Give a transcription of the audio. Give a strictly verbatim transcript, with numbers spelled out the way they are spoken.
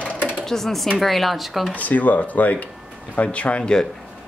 Doesn't seem very logical. See, look, like, if I try and get